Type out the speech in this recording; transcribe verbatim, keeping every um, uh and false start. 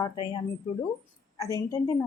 Start అయ్యాము ఇప్పుడు. అదేంటంటే.